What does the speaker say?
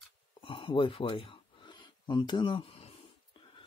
Wi-Fi антенна.